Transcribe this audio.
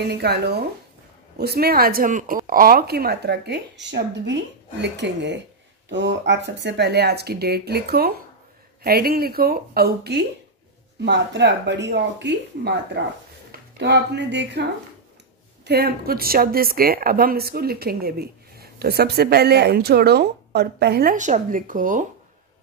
निकालो, उसमें आज हम औ की मात्रा के शब्द भी लिखेंगे। तो आप सबसे पहले आज की डेट लिखो, हेडिंग लिखो औ की मात्रा, बड़ी औ की मात्रा। तो आपने देखा थे हम कुछ शब्द इसके, अब हम इसको लिखेंगे भी। तो सबसे पहले लाइन छोड़ो और पहला शब्द लिखो।